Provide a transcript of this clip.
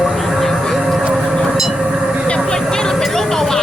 แต่เพื่อนเกี้ยเราเป็นโรคเบาหวาน